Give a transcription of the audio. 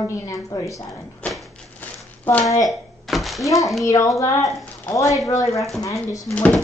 M37. But you don't need all that. All I'd really recommend is some white.